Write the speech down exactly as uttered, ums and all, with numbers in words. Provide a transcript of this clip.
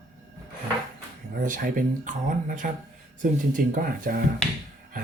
ก็จะใช้เป็นค้อนนะครับ ซึ่งจริงๆก็อาจจะ